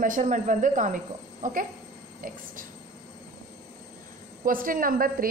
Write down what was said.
Measurement வந்து காமிக்கும். Okay, next question number 3.